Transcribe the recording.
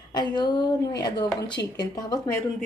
Ayun, may adobong chicken. Tapos meron din.